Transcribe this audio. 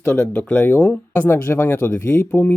Pistolet do kleju. Czas nagrzewania to 2,5 minuty.